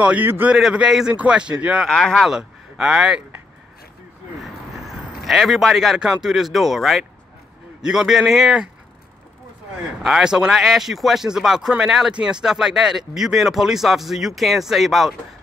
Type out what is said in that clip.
You good at evading questions, you know? I holler. All right. Everybody got to come through this door, right? You gonna be in here? Of course I am. All right, so when I ask you questions about criminality and stuff like that, you being a police officer, you can't say about